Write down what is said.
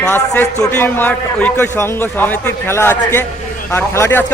Versus চটির মাঠ ঐক্য সংঘ সমিতির খেলা আজকে। আর খেলাটি আজকে।